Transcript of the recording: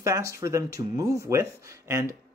Fast for them to move with, and